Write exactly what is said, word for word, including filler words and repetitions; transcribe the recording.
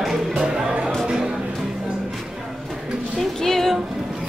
Thank you.